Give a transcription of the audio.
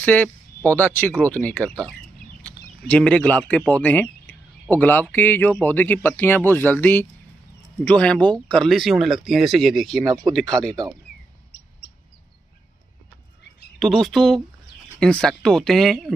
से पौधा अच्छी ग्रोथ नहीं करता। ये मेरे गुलाब के पौधे हैं और गुलाब के जो पौधे की पत्तियां वो जल्दी जो हैं वो करली सी होने लगती हैं। जैसे ये देखिए, मैं आपको दिखा देता हूँ। तो दोस्तों इंसेक्ट होते हैं।